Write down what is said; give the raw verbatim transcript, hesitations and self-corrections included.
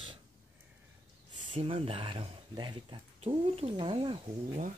Se mandaram. Deve estar tudo lá na rua.